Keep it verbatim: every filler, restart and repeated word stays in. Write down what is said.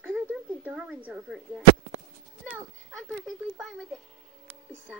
And I don't think Darwin's over it yet. No, I'm perfectly fine with it. Besides,